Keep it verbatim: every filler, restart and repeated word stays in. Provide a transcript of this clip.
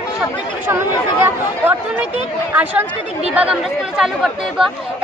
সবচেয়ে থেকে সমস্যা হচ্ছে গিয়া অর্থনৈতিক আর সাংস্কৃতিক বিভাগ আমরা স্কুলে চালু করতে হইব।